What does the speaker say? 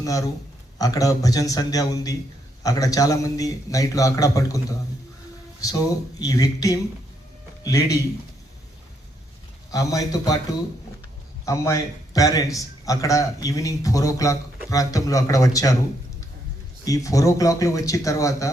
ఉన్నారు. అక్కడ భజన్ సంధ్య ఉంది. అక్కడ చాలామంది నైట్లో అక్కడ పడుకుంటున్నారు. సో ఈ విక్టిమ్ లేడీ అమ్మాయితో పాటు అమ్మాయి పేరెంట్స్ అక్కడ ఈవినింగ్ 4 ఓ క్లాక్ ప్రాంతంలో అక్కడ వచ్చారు. ఈ 4 ఓ క్లాక్లో వచ్చిన తర్వాత.